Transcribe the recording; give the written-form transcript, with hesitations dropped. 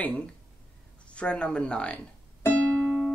Fret number 9.